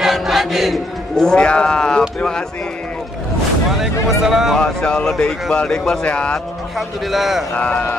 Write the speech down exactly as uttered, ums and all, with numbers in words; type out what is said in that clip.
Siap, terima kasih. Waalaikumsalam. Masya Allah, De Iqbal, De Iqbal sehat? Alhamdulillah. Uh,